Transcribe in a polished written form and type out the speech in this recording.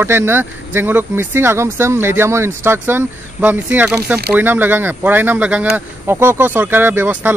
Important né, je ngoluk Mising agom sém medium of instruction ba Mising agom sém porinam légangé, porainam légangé, oko oko sorkaré bebostha.